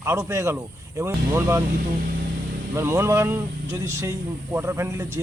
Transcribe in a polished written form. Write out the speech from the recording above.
আরও পেয়ে গেল। এবং মোহনবাগান কিন্তু মানে মোহনবাগান যদি সেই কোয়ার্টার ফাইনালে যে